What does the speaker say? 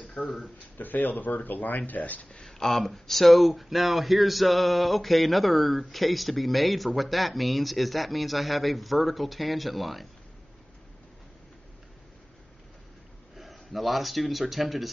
Curve to fail the vertical line test. So now here's, okay, another case to be made for what that means is that means I have a vertical tangent line. And a lot of students are tempted to